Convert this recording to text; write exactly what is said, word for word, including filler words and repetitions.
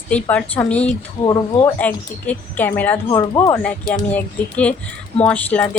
বুঝতেই পারছো আমি ধরবো একদিকে ক্যামেরা ধরবো নাকি আমি একদিকে মশলা।